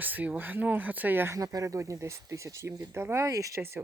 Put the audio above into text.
Красиво. Ну, оце я напередодні 10 тисяч їм віддала і ще сьогодні.